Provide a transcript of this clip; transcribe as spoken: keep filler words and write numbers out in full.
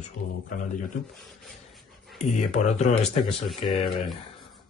Su canal de YouTube. Y por otro este, que es el que.